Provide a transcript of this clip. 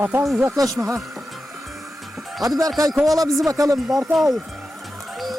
Atan uzaklaşma ha. Hadi Berkay, kovala bizi bakalım Berkay.